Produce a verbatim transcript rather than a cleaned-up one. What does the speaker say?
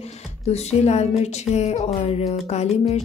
दूसरी लाल मिर्च है और काली मिर्च।